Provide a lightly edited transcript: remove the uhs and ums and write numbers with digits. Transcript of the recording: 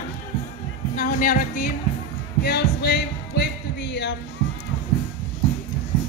Nahoniara team. Girls, wave, wave to the.